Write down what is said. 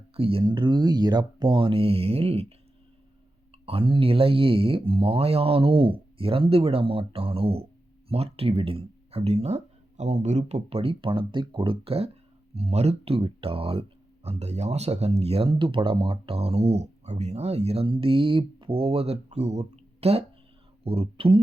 என்று இறப்பானேல் அந்நிலையே மாயானோ இறந்துவிட மாட்டானோ மாற்றிவிடின். அப்படின்னா அவன் விருப்பப்படி பணத்தை கொடுக்க மறுத்துவிட்டால் அந்த யாசகன் இறந்து பட மாட்டானோ அப்படின்னா இறந்தே போவதற்கு ஒத்த ஒரு.